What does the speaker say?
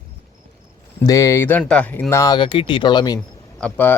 ദേ ഇതാണ് ഇന്നാകെ കിട്ടിയിട്ടുള്ള മീൻ. അപ്പം.